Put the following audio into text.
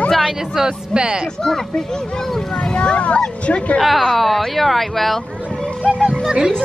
Dinosaur spit. Just caught a bit. Check it. Oh, you're all right, Will.